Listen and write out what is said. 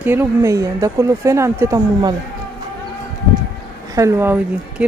كيلو ب100. ده كله فين؟ عند تيتا ام ملك. حلوة اوي دي. كيلو.